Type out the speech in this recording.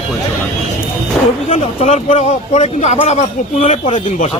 পরিচালনা করছি। অভিযান চলার পরে কিন্তু আবার আবার পুনরায় পরের দিন বসে।